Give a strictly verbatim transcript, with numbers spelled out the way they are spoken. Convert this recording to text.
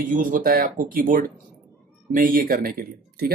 Use होता है आपको कीबोर्ड में ये करने के लिए, ठीक है।